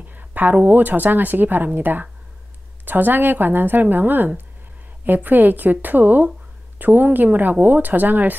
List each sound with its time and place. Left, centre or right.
0.1 s speech: right